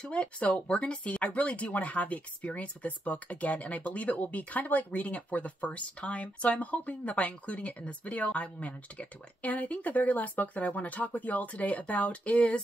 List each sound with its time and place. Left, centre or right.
0.0 s speech: left